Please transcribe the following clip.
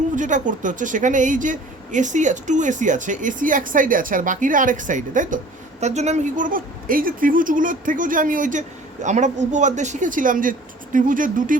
যেটা করতে হচ্ছে সেখানে এই যে এসি 2 এসি আছে, এসি এক সাইডে আছে আর বাকিরা আরেক সাইডে, তাই তো? তার জন্য আমি কী করবো, এই যে ত্রিভুজগুলোর থেকেও যে আমি ওই যে আমরা উপপাদ্যে শিখেছিলাম যে ত্রিভুজের দুটি